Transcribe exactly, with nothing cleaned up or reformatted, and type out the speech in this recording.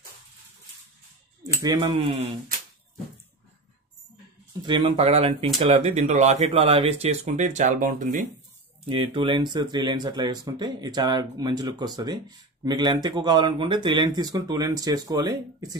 Three MM three MM పగడాలంటే pink కలర్ది. దీంట్లో లాకెట్లు అలా వేసి చేసుకుంటే ఇది చాలా బాగుంటుంది. ఈ two lines three lines అట్లా వేసుకుంటే ఇది చాలా మంచి లుక్ వస్తుంది. మీకు లెంత్ ఎక్కువ కావాలనుకుంటే త్రీ లైన్స్ తీసుకుని టూ లైన్స్ చేసుకోవాలి.